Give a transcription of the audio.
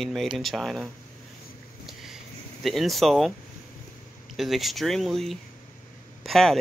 Made in China. The insole is extremely padded.